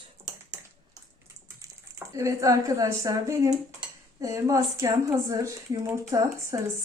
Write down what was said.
Evet arkadaşlar, benim maskem hazır. Yumurta sarısı.